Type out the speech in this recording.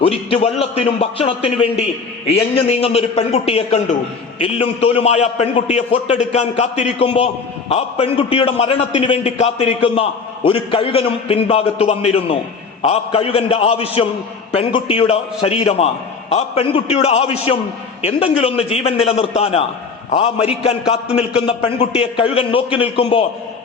ഒരിറ്റ് വെള്ളത്തിനും ഭക്ഷണത്തിനു വേണ്ടി എഞ്ഞു നീങ്ങുന്ന ഒരു പെൺകുട്ടിയെ കണ്ടു. എല്ലും തോലുമായ പെൺകുട്ടിയെ ഫോട്ടോ എടുക്കാൻ കാത്തിരിക്കുമ്പോ ആ പെൺകുട്ടിയുടെ മരണത്തിന് വേണ്ടി കാത്തിരിക്കുന്ന ഒരു കഴുകനും പിൻഭാഗത്ത് വന്നിരുന്നു. ആ കഴുകന്റെ ആവശ്യം പെൺകുട്ടിയുടെ ശരീരമാ. ആ പെൺകുട്ടിയുടെ ആവശ്യം എന്തെങ്കിലും ഒന്ന് ജീവൻ നിലനിർത്താനാ. ആ മരിക്കാൻ കാത്തു നിൽക്കുന്ന പെൺകുട്ടിയെ കഴുകൻ നോക്കി നിൽക്കുമ്പോ